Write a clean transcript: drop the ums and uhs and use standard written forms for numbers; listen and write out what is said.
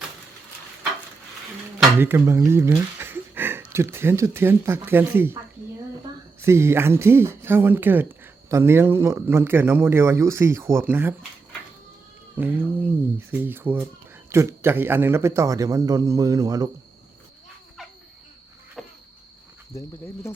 ตอนนี้กำลังรีบนะ จุดเทียนจุดเทียนปักเทียนสิ ปักเยอะเลยป่ะ สี่อันที่ถ้าวันเกิด ตอนนี้วันเกิดน้องโมเดลอายุ4 ขวบนะครับ นี่4 ขวบ จุดจากอีกอันหนึ่งแล้วไปต่อเดี๋ยวมันโดนมือหนูอะลูก เดินไปเลยไม่ต้อง